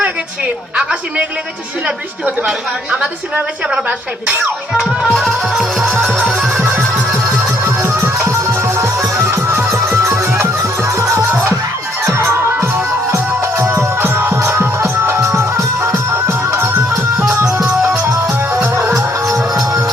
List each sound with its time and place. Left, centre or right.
2.9 s a woman's voice: centre
3.8 s speech: right
4.8 s music: centre
5.5 s a woman's voice: centre
7.1 s music: right
12.0 s music: right